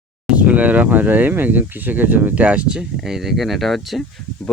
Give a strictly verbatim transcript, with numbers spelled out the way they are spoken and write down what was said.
বিসমিল্লাহির রহমানির রহিম। একজন কৃষকের জমিতে আসছে। এই দেখেন, এটা হচ্ছে।